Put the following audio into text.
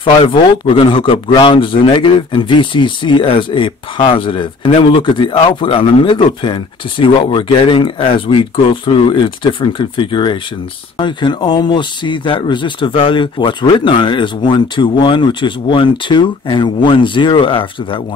5 volt, we're going to hook up ground as a negative and VCC as a positive. And then we'll look at the output on the middle pin to see what we're getting as we go through its different configurations. Now you can almost see that resistor value. What's written on it is 121, which is 1, 2, and 1, 0 after that.